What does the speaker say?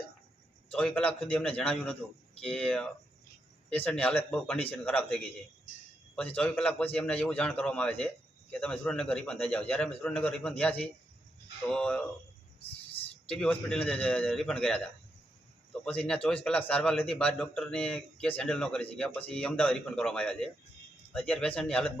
24 કલાક સુધી અમને જણાવ્યું નહોતું કે પેશન્ટની હાલત બહુ કન્ડિશન ખરાબ થઈ ગઈ છે. પછી 24 કલાક પછી અમને એવું જાણ કરવામાં આવે છે કે તમે સુરેન્દ્રનગર રિફંડ થઈ જાઓ. જ્યારે અમે સુરેન્દ્રનગર રિફંડ થયા છીએ તો ટીબી હોસ્પિટલની અંદર રિફંડ કર્યા હતા. તો પછી ત્યાં 24 કલાક સારવાર લીધી બાદ ડૉક્ટરને કેસ હેન્ડલ ન કરી શક્યા, પછી અમદાવાદ રિફંડ કરવામાં આવ્યા છે. અત્યારે પેશન્ટની હાલત.